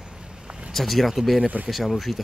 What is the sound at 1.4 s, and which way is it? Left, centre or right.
Speech, right.